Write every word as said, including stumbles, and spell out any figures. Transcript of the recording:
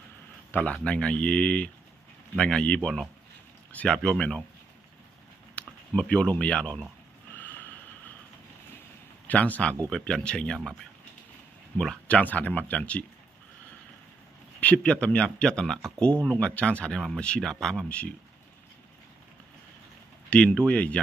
တလားနိုင်ငံရေးနိုင်ငံရေးပေါ့နော်ဆရာပြောမယ်နော်မပြောလို့မရတော့နော်ကျမ်းစာကိုပဲပြန်ချိန်ရမှာပဲမဟုတ်လား။ကျမ်းစာထဲမှာပြန်ကြည့်ဖြစ်ပျက်သမျှပြဿနာအကုန်လုံးကကျမ်းစာထဲမှာမရှိတာဘာမှမရှိဘူး။သင်တို့ရဲ့။